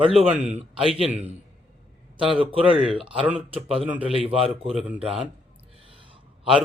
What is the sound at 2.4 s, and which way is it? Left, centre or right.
Speech, right.